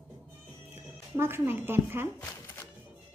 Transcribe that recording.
Մաքրում ենք դեմքը։